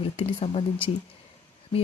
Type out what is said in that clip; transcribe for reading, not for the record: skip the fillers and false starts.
వృత్తిని సంబంధించి మీ